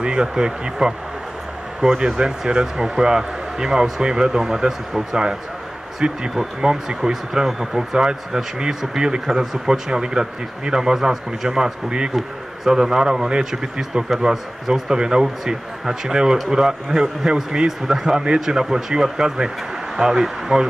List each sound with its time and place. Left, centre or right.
0.0 s speech: centre
2.1 s speech: centre